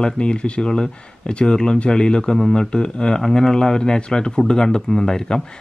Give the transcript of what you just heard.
Neil ഫിഷുകൾ ചേറിലും ചെളിയിലൊക്കെ നിന്നിട്ട് അങ്ങനെയുള്ള അവർ നാച്ചുറലായിട്ട് ഫുഡ് കണ്ടെത്തുന്നുണ്ടായിരിക്കാം.